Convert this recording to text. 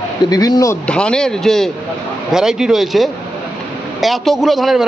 যে বিভিন্ন ধানের যে ভ্যারাইটি রয়েছে, এতগুলো ধানের।